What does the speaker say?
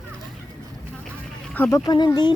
Haba pa ng dila.